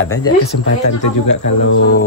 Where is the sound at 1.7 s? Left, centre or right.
Left.